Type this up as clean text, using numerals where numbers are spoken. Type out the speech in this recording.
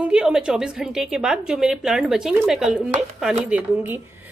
और मैं 24 घंटे के बाद जो मेरे प्लांट बचेंगे मैं कल उनमें पानी दे दूंगी।